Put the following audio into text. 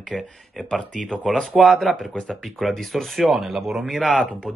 È partito con la squadra per questa piccola distorsione, lavoro mirato, un po' di